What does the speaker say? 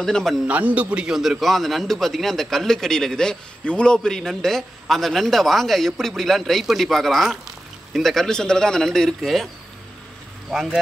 வந்து நம்ம நண்டு பிடிக்க வந்திருக்கோம். அந்த நண்டு பார்த்தீங்கன்னா அந்த கல்லுக்கடியில் இருக்குது. இவ்வளோ பெரிய நண்டு. அந்த நண்டை வாங்க எப்படி பிடிக்கலாம்னு ட்ரை பண்ணி பார்க்கலாம். இந்த கல்லு சந்தில் தான் அந்த நண்டு இருக்குது. வாங்க.